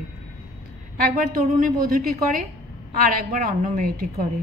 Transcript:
একবার তরুণী বধূটি করে, আর একবার অন্য মেয়েটি করে।